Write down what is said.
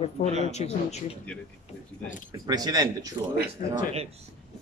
Per favore, non ci. Il presidente ci vuole. No.